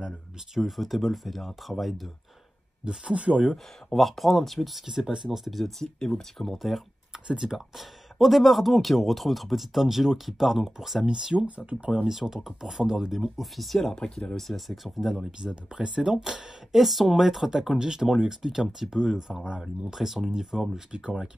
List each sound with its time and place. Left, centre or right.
0.6 s speech: centre
2.8 s speech: right
3.9 s speech: centre
4.8 s speech: centre
5.9 s speech: centre
7.2 s speech: centre
7.5 s speech: centre
11.1 s speech: centre
11.3 s speech: right
11.9 s speech: centre
13.9 s speech: centre
14.7 s speech: centre
15.3 s speech: centre